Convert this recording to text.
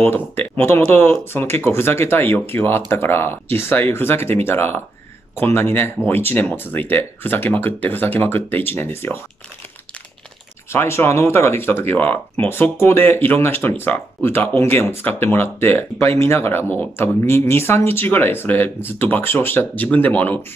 と思って。もともとその結構ふざけたい欲求はあったから、実際ふざけてみたら、こんなにね、もう1年も続いて、ふざけまくってふざけまくって1年ですよ。最初あの歌ができた時は、もう速攻でいろんな人にさ、歌、音源を使ってもらって、いっぱい見ながらもう多分2、3日ぐらいそれずっと爆笑した、自分でも。